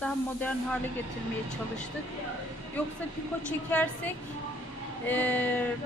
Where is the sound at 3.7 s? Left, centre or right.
Centre.